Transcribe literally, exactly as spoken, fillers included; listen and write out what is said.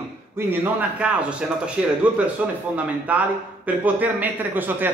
Quindi non a caso sei andato a scegliere due persone fondamentali per poter mettere questo teatrino.